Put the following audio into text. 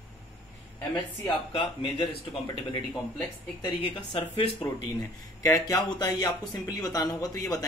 MHC आपका major हिस्टोकॉम्पैटिबिलिटी complex एक तरीके का सरफेस प्रोटीन है। क्या क्या होता है ये आपको सिंपली बताना होगा, तो ये बताएं।